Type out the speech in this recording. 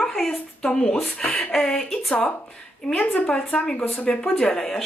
Trochę jest to mus. I co? I między palcami go sobie podzielę.